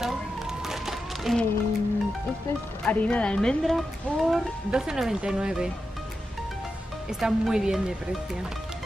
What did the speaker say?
Esta es harina de almendra por 12,99. Está muy bien de precio.